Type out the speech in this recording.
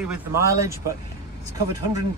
With the mileage, but it's covered 100.